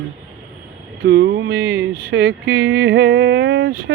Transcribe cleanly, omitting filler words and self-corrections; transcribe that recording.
তুমি সে কি হেসে।